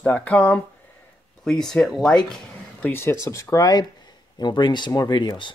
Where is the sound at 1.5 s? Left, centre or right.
Centre.